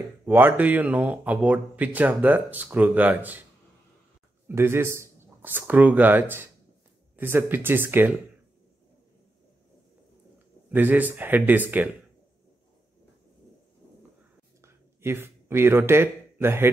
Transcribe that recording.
What do you know about pitch of the screw gauge? This is screw gauge. This is a pitch scale. This is head scale. If we rotate the head